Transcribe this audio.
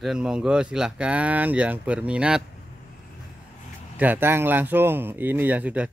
Dan monggo silahkan yang berminat datang langsung. Ini yang sudah.